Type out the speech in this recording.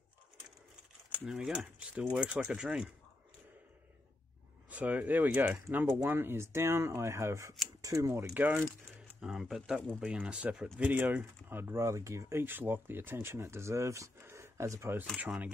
And there we go. Still works like a dream. So there we go. Number one is down. I have two more to go, but that will be in a separate video. I'd rather give each lock the attention it deserves as opposed to trying to